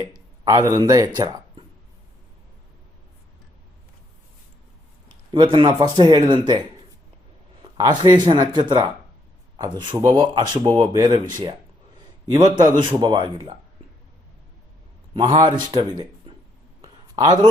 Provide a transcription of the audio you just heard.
ಆದ್ದರಿಂದ ಎಚ್ಚರ. ಇವತ್ತು ನಾನು ಫಸ್ಟ್ ಹೇಳಿದಂತೆ ಆಶ್ಲೇಷ ನಕ್ಷತ್ರ ಅದು ಶುಭವೋ ಅಶುಭವೋ ಬೇರೆ ವಿಷಯ. ಇವತ್ತು ಅದು ಶುಭವಾಗಿಲ್ಲ, ಮಹಾರಿಷ್ಟವಿದೆ. ಆದರೂ.